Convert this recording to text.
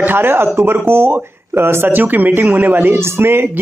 18 अक्टूबर को सचिव की मीटिंग होने वाली है, जिसमें।